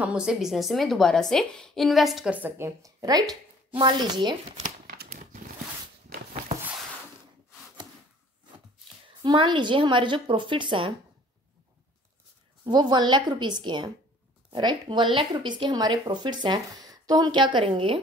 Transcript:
हम उसे बिजनेस में दोबारा से इन्वेस्ट कर सकें, राइट। मान लीजिए हमारे जो प्रॉफिट्स हैं वो 1 लाख रुपीस के हैं, राइट, 1 लाख रुपीस के हमारे प्रॉफिट्स हैं, तो हम क्या करेंगे?